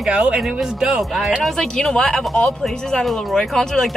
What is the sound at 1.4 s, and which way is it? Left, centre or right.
Speech, centre.